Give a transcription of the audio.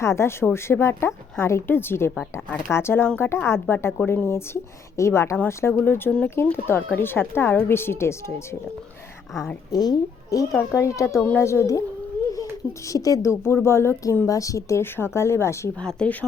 সাদা সর্ষে বাটা আর একটু জিরে বাটা আর কাঁচা লঙ্কাটা আধ বাটা করে নিয়েছি। এই বাটা মশলাগুলোর জন্য কিন্তু তরকারির স্বাদটা আরও বেশি টেস্ট হয়েছিল। আর এই তরকারিটা তোমরা যদি শীতের দুপুর বলো কিংবা শীতের সকালে বাসি ভাতের।